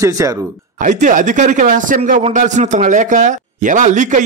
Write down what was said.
చేశారు. అయితే అధికారిక రహస్యంగా ఉండాల్సిన తన లేఖ ఎలా లీక్